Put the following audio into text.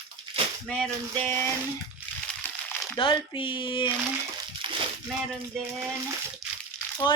Meron din dolphin. Meron din.